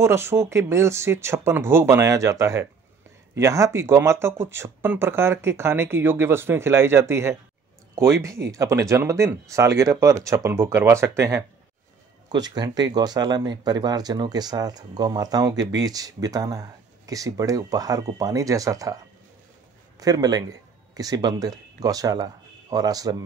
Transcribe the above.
रसों के मेल से 56 भोग बनाया जाता है। यहाँ भी गौमाता को 56 प्रकार के खाने की योग्य वस्तुएं खिलाई जाती है। कोई भी अपने जन्मदिन, सालगिरह पर 56 भोग करवा सकते हैं। कुछ घंटे गौशाला में परिवारजनों के साथ गौ माताओं के बीच बिताना किसी बड़े उपहार को पाने जैसा था। फिर मिलेंगे किसी मंदिर, गौशाला और आश्रम में।